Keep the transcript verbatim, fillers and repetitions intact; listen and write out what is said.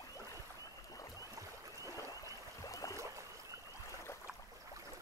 (no speech)